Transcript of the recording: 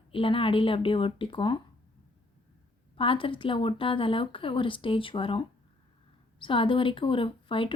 இல்லைன்னா அடியில் அப்படியே ஒட்டிக்கும். பாத்திரத்தில் ஒட்டாத அளவுக்கு ஒரு ஸ்டேஜ் வரும். ஸோ அது வரைக்கும் ஒரு 5 to